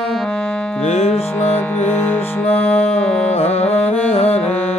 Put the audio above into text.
Krishna Krishna, Hare Hare.